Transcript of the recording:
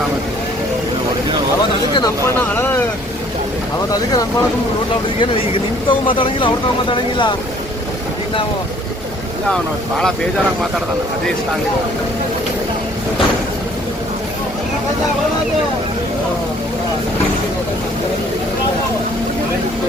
ಅವತ್ತು ಅದಕ್ಕೆ ನಮ್ಮ ಅಣ್ಣ ಅಲ್ಲ, ಅವತ್ತು ಅದಕ್ಕೆ ನಮ್ಮ ಅಣ್ಣ ಸುಮ್ಮನೆ ನೋಡ್ಲಾ. ಏನು ಈಗ ನಿಮ್ ತಾವು ಮಾತಾಡಂಗಿಲ್ಲ, ಅವ್ರ ತಾವು ಮಾತಾಡಂಗಿಲ್ಲ. ಈಗ ನಾವು ಇಲ್ಲ, ಅವನು ಭಾಳ ಬೇಜಾರಾಗಿ ಮಾತಾಡ್ದಾನ, ಅದೇ ಇಷ್ಟ ಆಗಿಲ್ಲ.